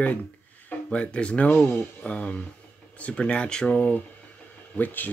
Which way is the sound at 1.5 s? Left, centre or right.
Left.